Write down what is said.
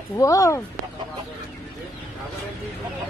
Wow.